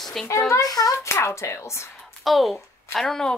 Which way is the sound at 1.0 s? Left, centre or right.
Left.